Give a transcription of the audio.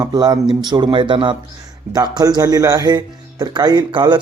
आपला निमसोड मैदानात दाखल झालेला आहे. तर काही कालच.